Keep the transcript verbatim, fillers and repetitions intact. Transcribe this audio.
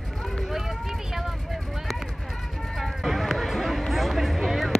Well, you'll see the yellow and blue balloons because it's two cars.